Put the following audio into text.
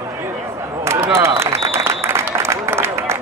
Good job.